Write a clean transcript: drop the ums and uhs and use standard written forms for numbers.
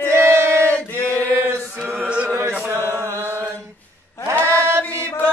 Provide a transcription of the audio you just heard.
Dear Sudarshan. Happy.